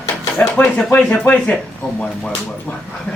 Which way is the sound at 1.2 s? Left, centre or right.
Left.